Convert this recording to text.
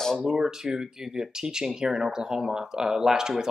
Allure to the teaching here in Oklahoma last year with